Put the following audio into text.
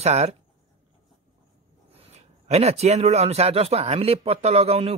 हैन, chain rule अनुसार जस्तो हामीले पत्ता लगाउनु।